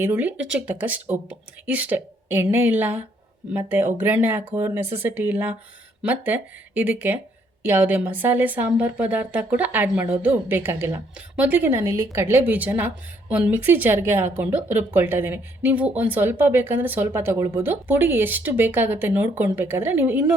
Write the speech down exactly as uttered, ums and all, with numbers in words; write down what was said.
ಈರುಳ್ಳಿ, ರುಚಿಗೆ ತಕ್ಕಷ್ಟು ಉಪ್ಪು, ಇಷ್ಟೇ. ಎಣ್ಣೆ ಇಲ್ಲ, ಮತ್ತು ಒಗ್ಗರಣೆ ಹಾಕೋ ನೆಸೆಸಿಟಿ ಇಲ್ಲ, ಮತ್ತು ಇದಕ್ಕೆ ಯಾವುದೇ ಮಸಾಲೆ ಸಾಂಬಾರು ಪದಾರ್ಥ ಕೂಡ ಆ್ಯಡ್ ಮಾಡೋದು ಬೇಕಾಗಿಲ್ಲ. ಮೊದಲಿಗೆ ನಾನಿಲ್ಲಿ ಕಡಲೆ ಬೀಜನ ಒಂದು ಮಿಕ್ಸಿ ಜಾರ್ಗೆ ಹಾಕ್ಕೊಂಡು ರುಬ್ಕೊಳ್ತಾ ಇದ್ದೀನಿ. ನೀವು ಒಂದು ಸ್ವಲ್ಪ ಬೇಕಂದರೆ ಸ್ವಲ್ಪ ತೊಗೊಳ್ಬೋದು. ಪುಡಿ ಎಷ್ಟು ಬೇಕಾಗುತ್ತೆ ನೋಡ್ಕೊಂಡು ಬೇಕಾದರೆ ನೀವು ಇನ್ನೂ.